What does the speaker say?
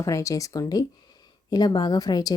Fry చేసుకోండి. ఇలా బాగా ఫ్రై.